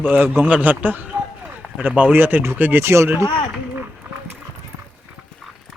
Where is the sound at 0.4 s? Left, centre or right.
Right.